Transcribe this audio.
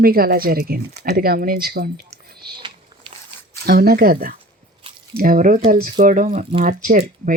మీకు అలా జరిగింది, అది గమనించుకోండి. అవునా కదా? ఎవరో తలుసుకోవడం మార్చారు.